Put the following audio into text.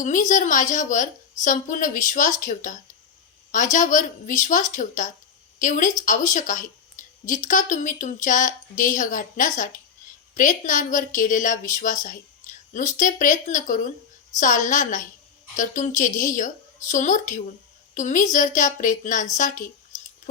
तुम्ही जर माझ्यावर संपूर्ण विश्वास ठेवतात, माझ्यावर विश्वास ठेवतात तेवढेच आवश्यक आहे जितका तुम्ही तुमच्या ध्येय गाठण्यासाठी प्रयत्नांवर केलेला विश्वास आहे. नुसते प्रयत्न करून चालणार नाही, तर तुमचे ध्येय समोर ठेवून तुम्ही जर त्या प्रयत्नांसाठी.